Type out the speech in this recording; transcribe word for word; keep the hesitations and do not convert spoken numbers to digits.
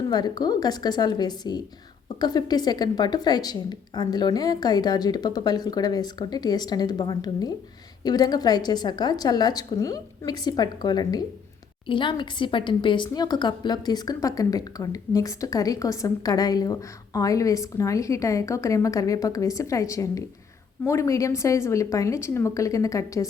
వరకు గసగసాలు వేసి ఒక ఫిఫ్టీ సెకండ్ పాటు ఫ్రై చేయండి. అందులోనే ఒక ఐదు ఆరు జీడిపప్పు పలుకులు కూడా వేసుకుంటే టేస్ట్ అనేది బాగుంటుంది. ఈ విధంగా ఫ్రై చేశాక చల్లార్చుకుని మిక్సీ పట్టుకోవాలండి. ఇలా మిక్సీ పట్టిన పేస్ట్ని ఒక కప్లోకి తీసుకుని పక్కన పెట్టుకోండి. నెక్స్ట్ కర్రీ కోసం కడాయిలో ఆయిల్ వేసుకుని ఆయిల్ హీట్ అయ్యాక ఒక రెమ్మ కరివేపాకు వేసి ఫ్రై చేయండి. మూడు మీడియం సైజ్ ఉల్లిపాయలని చిన్న ముక్కల కింద కట్ చేసి.